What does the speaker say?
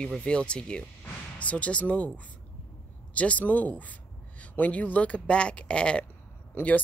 Revealed to you. So just move. Just move. When you look back at your